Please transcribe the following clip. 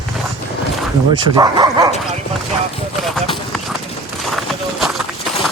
Wait.